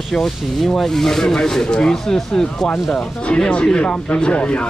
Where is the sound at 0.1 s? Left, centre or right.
Centre.